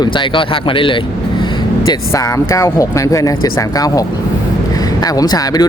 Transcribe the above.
สนใจก็ทักมาได้เลย 7396นั่นเพื่อนนะ 7396อ่ะผมฉายไปดู